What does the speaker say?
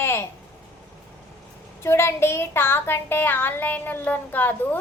చూడండి, టాక్ అంటే ఆన్లైన్లో కాదు.